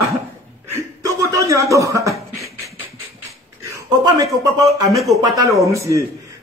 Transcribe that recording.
Togotɔ nyina tɔ. O kpɔ ame ke kpakpa ame ke kpata le wɔ nu sie.